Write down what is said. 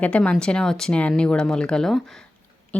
అయితే మంచిగానే వచ్చినాయి అన్నీ కూడా మొలకలు.